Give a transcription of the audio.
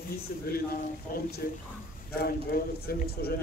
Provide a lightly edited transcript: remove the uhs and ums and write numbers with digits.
Byli na froncie działań bojowych w celu utworzenia.